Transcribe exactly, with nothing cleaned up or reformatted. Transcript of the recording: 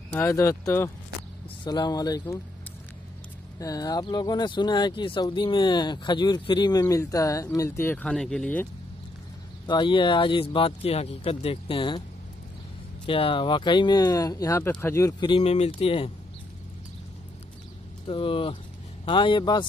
हाय दोस्तों, अस्सलाम वालेकुम। आप लोगों ने सुना है कि सऊदी में खजूर फ्री में मिलता है, मिलती है खाने के लिए। तो आइए आज इस बात की हकीकत देखते हैं, क्या वाकई में यहाँ पे खजूर फ्री में मिलती है? तो हाँ, ये बात।